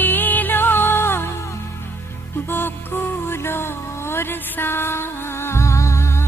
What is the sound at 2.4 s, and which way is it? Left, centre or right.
Music, left.